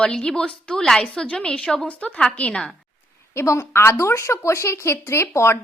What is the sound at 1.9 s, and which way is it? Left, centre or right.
Speech, left.